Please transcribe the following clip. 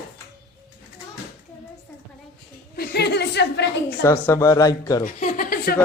Subscribe કરો.